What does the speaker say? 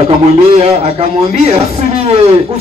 Akamwambia, Akamwambia, usilie.